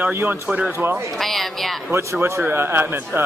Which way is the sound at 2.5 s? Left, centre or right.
Right.